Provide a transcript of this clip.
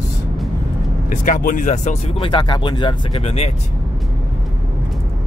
Descarbonização, você viu como é que tá carbonizada essa caminhonete?